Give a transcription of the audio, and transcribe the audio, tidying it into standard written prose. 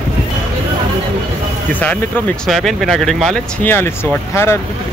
किसान मित्रों, mix soybean बिना ग्रेडिंग माल है 4618 रुपये।